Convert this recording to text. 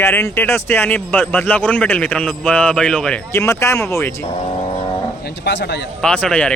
Guaranteed असते आणि बदला करून भेटेल मित्रांनो बैल वगैरे. किंमत काय मग भाऊ याची? यांचे 65,000. 65,000.